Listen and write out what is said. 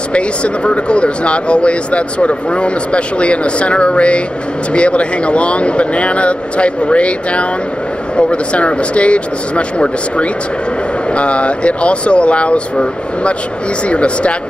Space in the vertical. There's not always that sort of room, especially in a center array, to be able to hang a long banana type array down over the center of the stage. This is much more discreet. It also allows for much easier to stack.